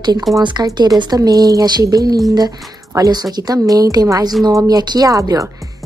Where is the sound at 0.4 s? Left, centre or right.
Centre.